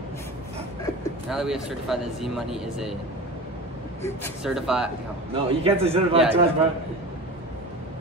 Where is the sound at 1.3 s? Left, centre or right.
Centre.